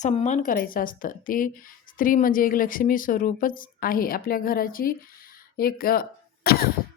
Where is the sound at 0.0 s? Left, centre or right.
Left.